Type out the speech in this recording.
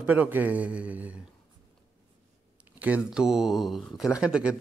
Espero que la gente que